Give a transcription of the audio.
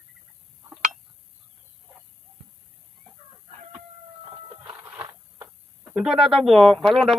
Untuk nak tabok, Pak Long dah.